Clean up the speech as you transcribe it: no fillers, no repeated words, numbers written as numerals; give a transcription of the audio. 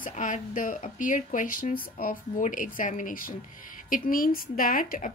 Are the appeared questions of board examination. It means that